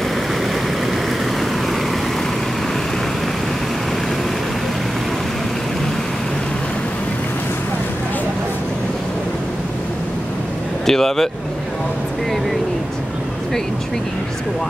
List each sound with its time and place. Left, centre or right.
10.9 s speech: centre